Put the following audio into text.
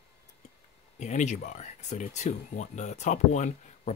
your energy bar. So there are two. One, the top one